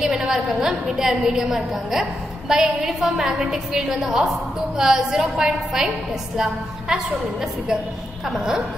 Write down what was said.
என்னவா இருக்காங்க? மீடியமாக இருக்காங்க. By uniform magnetic field வந்து of 0.5 tesla as shown in the figure, comma.